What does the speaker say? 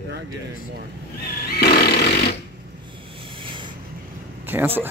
You're not getting any more. Cancel.